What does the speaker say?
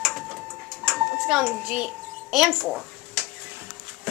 Let's go on G and 4.